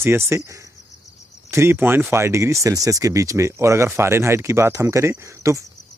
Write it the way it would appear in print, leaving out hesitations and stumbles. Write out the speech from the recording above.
से 3.5 degree Celsius के बीच में। और अगर फ़ारेनहाइट की बात हम करें तो